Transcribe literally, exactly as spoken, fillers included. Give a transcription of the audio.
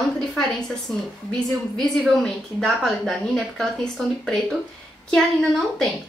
A única diferença, assim, visivelmente da paleta da Nina é porque ela tem esse tom de preto que a Nina não tem.